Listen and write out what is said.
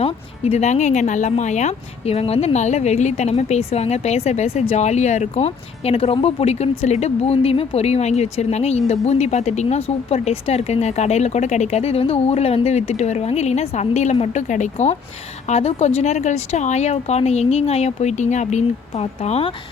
இதுதாங்க எங்கள் நல்லம்மாயா. இவங்க வந்து நல்ல வெகுளித்தனமாக பேசுவாங்க. பேச பேச ஜாலியாக இருக்கும். எனக்கு ரொம்ப பிடிக்கும்னு சொல்லிட்டு பூந்தியுமே பொரியும் வாங்கி வச்சுருந்தாங்க. இந்த பூந்தி பார்த்துட்டிங்கன்னா சூப்பர் டேஸ்ட்டாக இருக்குங்க. கடையில் கூட கிடைக்காது. இது வந்து ஊரில் வந்து விற்றுட்டு வருவாங்க, இல்லைன்னா சந்தையில் மட்டும் கிடைக்கும். அது கொஞ்ச நேரம் கழிச்சுட்டு ஆயாவை காணோம், எங்கெங்க ஆயா போயிட்டீங்க அப்படின்னு பார்த்தா.